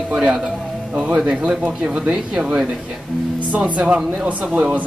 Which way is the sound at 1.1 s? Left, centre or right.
Right.